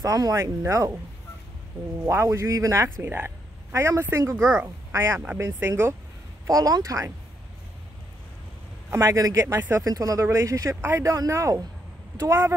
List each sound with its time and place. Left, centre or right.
0.0 s speech: right
2.0 s speech: right
3.1 s speech: right
3.7 s speech: right
6.4 s speech: right
8.9 s speech: right